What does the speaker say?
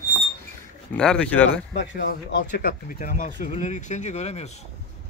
Neredekilerden? Bak şimdi alçak attım bir tane mouse. Öbürleri yükselince göremiyorsun.